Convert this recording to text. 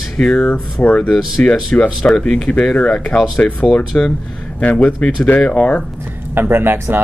Here for the CSUF Startup Incubator at Cal State Fullerton. And with me today are... I'm Brent Maxina.